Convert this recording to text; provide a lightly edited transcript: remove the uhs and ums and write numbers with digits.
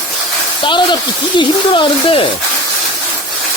따라잡기 되게 힘들어 하는데.